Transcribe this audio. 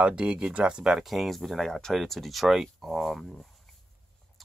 I did get drafted by the Kings, but then I got traded to Detroit.